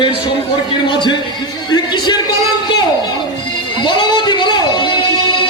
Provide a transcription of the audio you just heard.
সম্পর্কের মাঝে এ কিসের কলঙ্ক? বলো বৌদি, বলো।